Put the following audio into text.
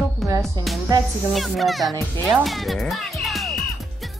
구매할 수 있는데 지금은 구매하지 않을게요. 네.